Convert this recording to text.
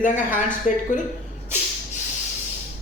విధంగా హ్యాండ్స్ పెట్టుకుని.